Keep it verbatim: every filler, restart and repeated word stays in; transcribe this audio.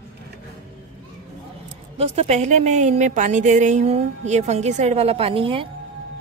दोस्तों पहले मैं इनमें पानी दे रही हूँ, ये फंगीसाइड वाला पानी है।